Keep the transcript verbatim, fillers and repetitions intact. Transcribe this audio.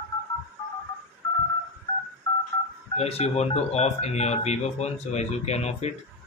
Guys, you want to off in your Vivo phone, so guys you can off it.